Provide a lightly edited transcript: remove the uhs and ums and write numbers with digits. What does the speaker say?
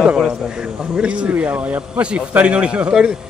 ゆうやはやっぱし二人乗りの。二人。